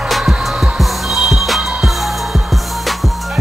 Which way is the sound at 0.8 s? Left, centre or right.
Centre.